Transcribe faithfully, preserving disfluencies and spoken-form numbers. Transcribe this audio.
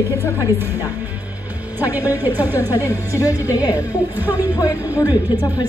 개척하겠습니다. 장애물 개척 전차는 지뢰지대에 폭 사 미터의 통로를 개척할